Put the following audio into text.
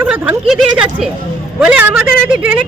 ধমকি দিয়ে যাচ্ছে, বলে আমাদের যদি ড্রেনে।